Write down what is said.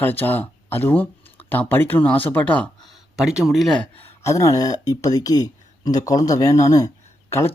கலைச்சா. அதுவும் தான் படிக்கணும்னு ஆசைப்பட்டா படிக்க முடியல, அதனால் இப்போதைக்கு இந்த குழந்தை வேணான்னு.